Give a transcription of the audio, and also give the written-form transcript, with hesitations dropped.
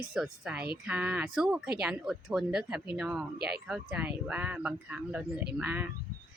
สดใสค่ะ สู้ขยันอดทนเด้อค่ะพี่น้องยายเข้าใจว่าบางครั้งเราเหนื่อยมาก